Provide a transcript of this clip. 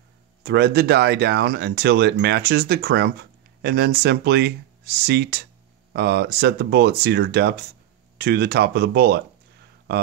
Thread the die down until it matches the crimp, and then simply set the bullet seater depth to the top of the bullet.